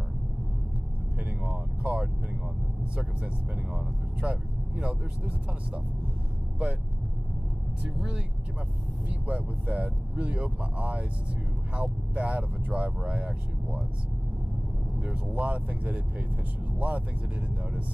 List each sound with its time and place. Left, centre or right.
1.4 s speech: centre
3.7 s speech: centre
7.8 s speech: centre
9.3 s speech: right
15.0 s speech: right